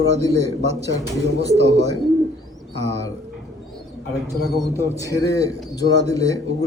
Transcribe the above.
জোড়া দিলে বাচ্চার কী অবস্থা হয়, আর আরেক জোড়া কবুতর ছেড়ে জোড়া দিলে ওগুলো।